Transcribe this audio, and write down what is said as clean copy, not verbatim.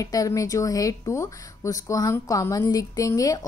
में जो है 2 उसको हम कॉमन लिख देंगे।